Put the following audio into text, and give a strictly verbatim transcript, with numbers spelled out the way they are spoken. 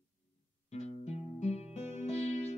(no speech)